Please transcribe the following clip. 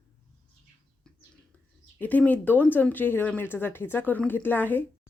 इथे मी 2 चमचे हिरव्या मिरच्याचा ठेचा करून घेतला आहे.